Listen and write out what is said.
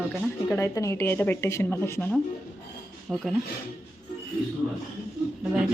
ఓకేనా? ఇక్కడైతే నీట్గా అయితే పెట్టేసిండు మా లక్ష్మణ్. ఓకేనా? నువ్వైతే.